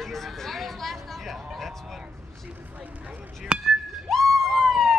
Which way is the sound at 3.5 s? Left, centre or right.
Centre.